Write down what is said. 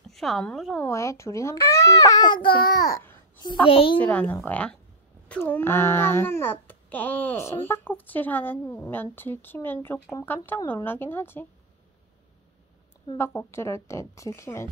슈 안 무서워해. 둘이 숨바꼭질 하는 거야. 도망가면 어떡해. 숨바꼭질 하면 들키면 조금 깜짝 놀라긴 하지. 숨바꼭질 할 때 들키면.